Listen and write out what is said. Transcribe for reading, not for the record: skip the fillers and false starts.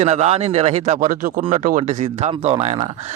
దానిని రహితపరుచుకున్నటువంటి సిద్ధాంతం నాయన.